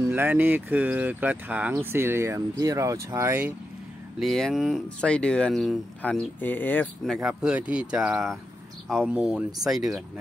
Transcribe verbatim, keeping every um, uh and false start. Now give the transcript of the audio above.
และนี่คือกระถางสี่เหลี่ยมที่เราใช้ เลี้ยงไส้เดือนพันธุ์ เอ เอฟ นะครับเพื่อที่จะเอามูลไส้เดือน